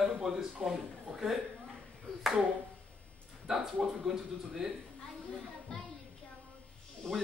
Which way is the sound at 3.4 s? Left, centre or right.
Centre.